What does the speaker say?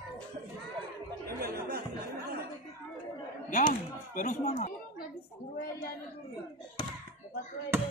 Jang, terus mana?